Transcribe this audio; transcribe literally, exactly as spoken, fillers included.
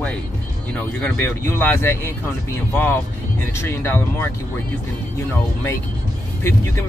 Way. You know, you're gonna be able to utilize that income to be involved in a trillion dollar market where you can, you know, make, you can